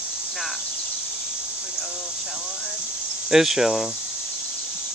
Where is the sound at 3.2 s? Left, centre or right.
Centre.